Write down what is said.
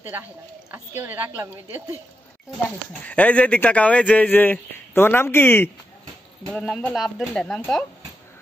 রাখে না, আজকে ওরে রাখলাম ভিডিওতে। এই যে দিক তাকাও, এই যে তোমার নাম কি? বলো নাম বলো, আব্দুল্লাহ নাম কাও।